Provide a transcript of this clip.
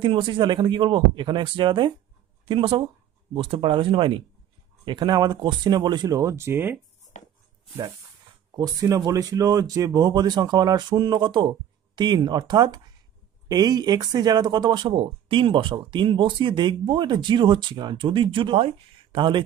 3 বসিয়েছি, তাহলে এখানে কি করবো? এখানে এক্স জায়গাতে 3 বসাবো। বুঝতে পারা গেছে না পাইনি? এখানে আমাদের কোশ্চিনে বলেছিল যে, দেখ কোশ্চিনে বলেছিল যে বহুপদী সংখ্যামালার শূন্য কত? 3, অর্থাৎ এই এক্স এর জায়গাতে কত বসাবো? 3 বসাবো। 3 বসিয়ে দেখবো এটা 0 হচ্ছে কিনা। যদি 0 হয় তাহলে